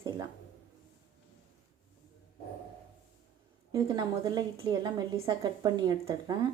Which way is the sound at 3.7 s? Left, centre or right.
Centre.